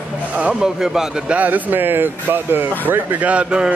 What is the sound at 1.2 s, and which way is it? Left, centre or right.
Speech, right.